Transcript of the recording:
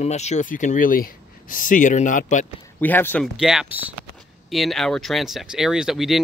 I'm not sure if you can really see it or not, but we have some gaps in our transects, areas that we didn't